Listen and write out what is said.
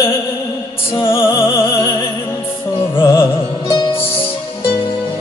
Time for us.